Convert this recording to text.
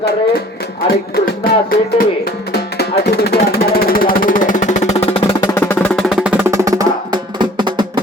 आणि कृष्णा शेंडे अशी कुस्ती आखाड्यावरती लागलेली आहे. हा.